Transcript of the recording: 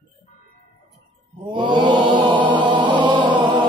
Oh.